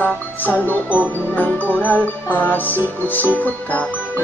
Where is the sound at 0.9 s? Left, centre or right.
Right.